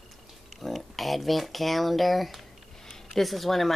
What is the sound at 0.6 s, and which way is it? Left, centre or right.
Speech, centre.